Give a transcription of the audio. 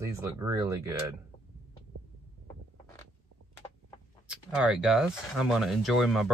These look really good. All right, guys, I'm gonna enjoy my